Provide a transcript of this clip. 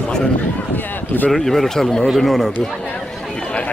You better tell them now. They know now.